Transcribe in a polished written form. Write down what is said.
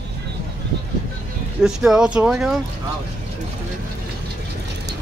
Eshiklar ochiq ekan.